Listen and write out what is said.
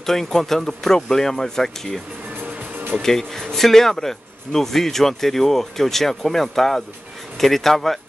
Estou encontrando problemas aqui, ok? Se lembra no vídeo anterior que eu tinha comentado que ele estava